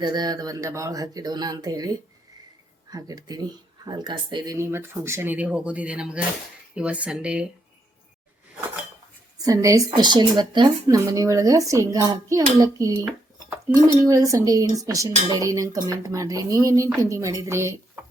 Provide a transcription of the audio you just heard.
ಅದು ಒಂದು ಡಬ್ಬ ಒಳಗೆ ಹಾಕಿಡೋಣ ಅಂತ ಹೇಳಿ ಹಾಕಿಡ್ತೀನಿ. ಹಾಲು ಕಾಸ್ತಾ ಇದ್ದೀನಿ. ಮತ್ತು ಫಂಕ್ಷನ್ ಇದೆ, ಹೋಗೋದಿದೆ ನಮ್ಗೆ ಇವತ್ತು Sunday. Sunday special ಇವತ್ತು ನಮ್ಮ ಮನೆ ಒಳಗೆ ಶೇಂಗಾ ಹಾಕಿ ಅವಲಕ್ಕಿ. ನಿಮ್ಮ ಮನೆ ಒಳಗೆ ಸಂಡೇ ಏನು ಸ್ಪೆಷಲ್ ಮಾಡಿರಿ, ನಂಗೆ ಕಮೆಂಟ್ ಮಾಡಿರಿ. ನೀವೇನೇನು ತಿಂಡಿ ಮಾಡಿದ್ರಿ?